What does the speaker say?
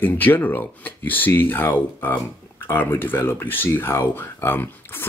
In general, you see how armor developed, you see how